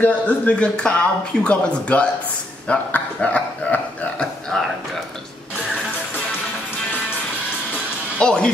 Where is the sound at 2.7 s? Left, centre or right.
Left.